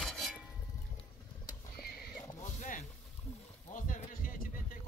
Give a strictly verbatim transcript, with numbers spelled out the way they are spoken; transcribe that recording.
محسن محسن ولش که چی.